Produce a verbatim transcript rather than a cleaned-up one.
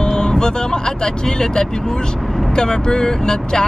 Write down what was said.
On va vraiment attaquer le tapis rouge comme un peu notre.